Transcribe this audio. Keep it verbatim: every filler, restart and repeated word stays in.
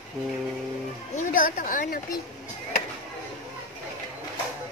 Hmm. Ini udah otak anak pi.